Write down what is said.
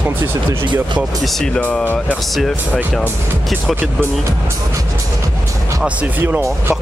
36 c'était giga propre. Ici la RCF avec un kit Rocket Bunny. Ah, c'est violent, hein. Par